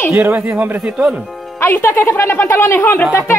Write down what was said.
Quiero ver si es hombrecito él. Ay, ¿usted cree que prende pantalones, hombre? ¿Usted cree?